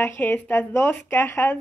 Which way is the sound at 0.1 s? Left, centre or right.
Left.